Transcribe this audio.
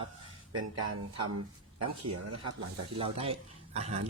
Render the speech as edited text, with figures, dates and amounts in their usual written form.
เป็นการทำน้ำเขียวแล้วนะครับ หลังจากที่เราได้อาหาร